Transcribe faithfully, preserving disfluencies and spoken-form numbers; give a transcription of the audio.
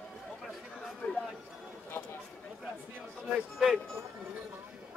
Vamos pra cima na humildade. Vamos pra cima, todo respeito.